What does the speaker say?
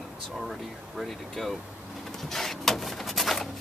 It's already ready to go.